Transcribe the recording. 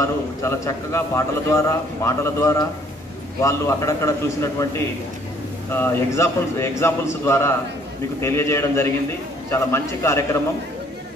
వారు చాలా చక్కగా పాటల ద్వారా, మాటల ద్వారా, వాళ్ళు అక్కడక్కడ చూసినటువంటి ఎగ్జాంపుల్స్ ద్వారా మీకు తెలియజేయడం జరిగింది. చాలా మంచి కార్యక్రమం.